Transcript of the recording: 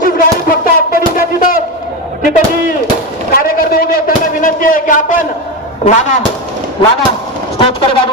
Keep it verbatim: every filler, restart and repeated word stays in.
गाडी फक्त आतमध्ये द्या. तिथं तिथं जी कार्यकर्ते उभे आहेत, त्यांना विनंती आहे की आपण नाना, नाना, स्टेजकडे गाडी.